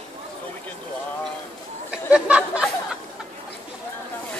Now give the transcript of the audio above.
So we can do.